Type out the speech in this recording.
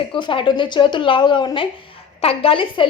ఎక్కువ ఫ్యాట్ ఉంది, చేతులు లావుగా ఉన్నాయి, తగ్గాలి.